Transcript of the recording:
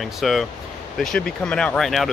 So they should be coming out right now to